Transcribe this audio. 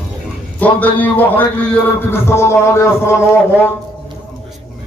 Kon dañuy wax rek li yonent bi sallallahu alayhi wa sallam waxoon.